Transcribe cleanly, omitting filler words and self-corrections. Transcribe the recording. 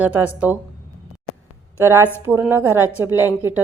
असतो. तर आज पूर्ण घराचे ब्लँकेट.